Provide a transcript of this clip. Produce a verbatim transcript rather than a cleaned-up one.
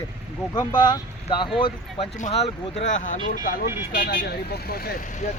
ઘોઘંબા, દાહોદ, પંચમહાલ, ગોધરા, હાલોલ, કાલોલ વિસ્તારના જે હરિભક્તો છે એ.